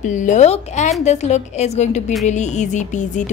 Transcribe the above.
Look, and this look is going to be really easy peasy to